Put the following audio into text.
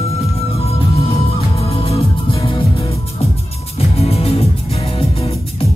(no speech)